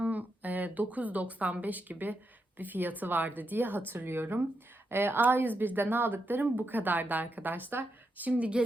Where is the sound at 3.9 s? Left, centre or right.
Right.